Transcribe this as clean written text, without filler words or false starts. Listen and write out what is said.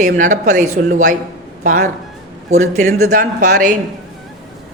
நடப்பதை சொல்லுவாய். பார், பொறுத்திருந்துதான் பாரேன்.